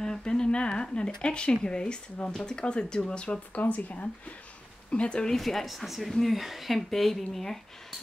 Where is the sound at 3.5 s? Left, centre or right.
Left.